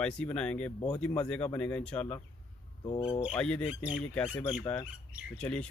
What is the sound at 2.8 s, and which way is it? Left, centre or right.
Speech, left.